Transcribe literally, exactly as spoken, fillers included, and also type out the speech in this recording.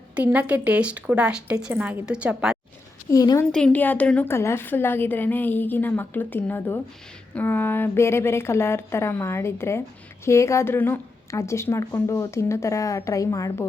ತಿನ್ನೋಕ್ಕೆ ಟೇಸ್ಟ್ ಕೂಡ ಅಷ್ಟೇ ಚೆನ್ನಾಗಿತ್ತು. ಚಪಾತಿ ಏನೇ ಒಂದು ತಿಂಡಿ ಆದ್ರೂ ಕಲರ್ಫುಲ್ ಆಗಿದ್ರೇ ಈಗಿನ ಮಕ್ಕಳು ತಿನ್ನೋದು. ಬೇರೆ ಬೇರೆ ಕಲರ್ ಥರ ಮಾಡಿದರೆ ಹೇಗಾದ್ರೂ ಅಡ್ಜಸ್ಟ್ ಮಾಡಿಕೊಂಡು ತಿನ್ನೋ ಥರ ಟ್ರೈ ಮಾಡ್ಬೋದು.